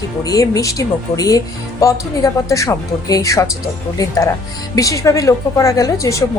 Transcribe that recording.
পরিয়ে, মিষ্টি মুখ করিয়ে পথ নিরাপত্তা সম্পর্কে সচেতন করলেন তারা। বিশেষভাবে লক্ষ্য করা গেল, যেসব